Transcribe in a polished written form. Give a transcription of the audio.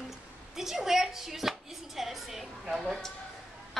Did you wear shoes like these in Tennessee? Now look.